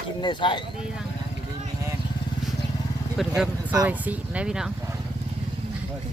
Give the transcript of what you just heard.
กินได้ใช้ ดีทาง อยู่ดีมีแห้ง เพิ่นก็ซอยสีนะพี่น้อง